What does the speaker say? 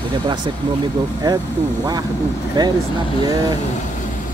Aquele abraço aí pro meu amigo Eduardo Pérez na BR.